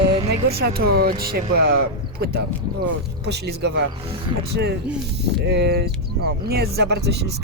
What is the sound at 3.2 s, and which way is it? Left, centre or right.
Speech, right.